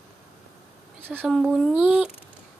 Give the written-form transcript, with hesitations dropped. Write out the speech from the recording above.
Bisa sembunyi.